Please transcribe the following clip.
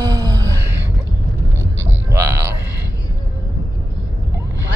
Wow.